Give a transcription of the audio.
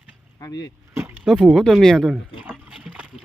ทางนี้ ตัวผู้กับตัวเมียตัวนี้